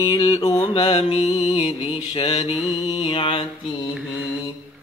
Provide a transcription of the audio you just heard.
الأمم لشريعته.